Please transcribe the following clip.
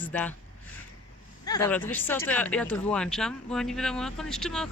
Dobra, to wiesz co, to ja to wyłączam, bo nie wiadomo, jak on jeszcze ma.